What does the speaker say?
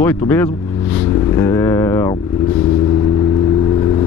8 mesmo.